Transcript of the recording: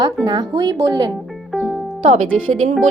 না হয়েই বললেন, তবে যে সেদিন।